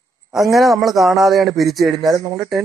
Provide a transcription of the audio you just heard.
അങ്ങനെ നമ്മൾ കാണാതെയാണ് പിരിച്ചു കഴിഞ്ഞാൽ നമ്മൾ 10.